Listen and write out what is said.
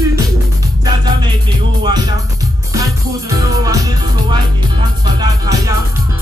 Jah Jah made me who I am. I couldn't know one else, so I give thanks for that I am.